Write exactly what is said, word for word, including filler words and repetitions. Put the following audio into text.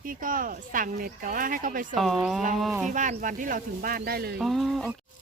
พี่ก็สั่งเน็ตกับว่าให้เขาไปส่ง อ๋อ เราที่บ้านวันที่เราถึงบ้านได้เลย อ๋อโอเค